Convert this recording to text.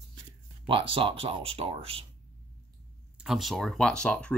White Sox All-Stars. I'm sorry, White Sox.